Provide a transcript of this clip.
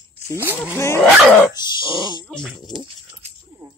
See, you want to play? No.